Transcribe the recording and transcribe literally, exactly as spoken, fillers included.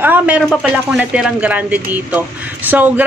Ah, meron pa pala akong natirang grande dito. So,